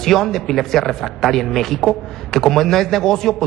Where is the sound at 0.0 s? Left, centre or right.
Centre.